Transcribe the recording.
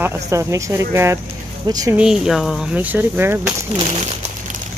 Of stuff. Make sure to grab what you need, y'all. Make sure to grab what you need.